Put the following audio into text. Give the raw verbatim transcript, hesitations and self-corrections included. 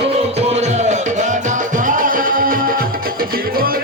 Gorakhnath.